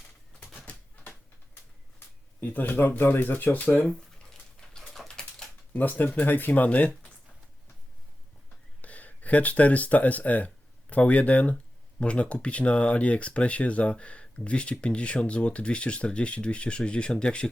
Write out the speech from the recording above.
I też dalej za ciosem. Następny HiFiMany. H400 SE V1 można kupić na AliExpressie za 250 zł, 240, 260. Jak się